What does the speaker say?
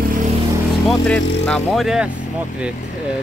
Смотрит на море, смотрит.